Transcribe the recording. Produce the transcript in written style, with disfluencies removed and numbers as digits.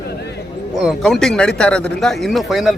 Counting ನಡೀತಾ ಇರೋದ್ರಿಂದ ಇನ್ನೂ ಫೈನಲ್.